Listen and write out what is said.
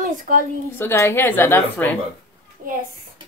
Is calling you. So guys, here is another friend. Yes.